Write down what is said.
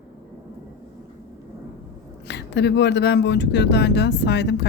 Tabi bu arada ben boncukları daha önceden saydım.